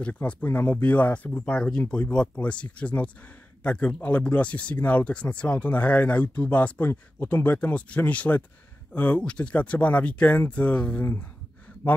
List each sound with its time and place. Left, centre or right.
0.0 s speech: left